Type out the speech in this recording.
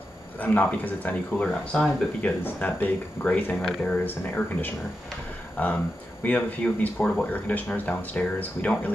Not because it's any cooler outside, but because that big gray thing right there is an air conditioner. We have a few of these portable air conditioners downstairs. We don't really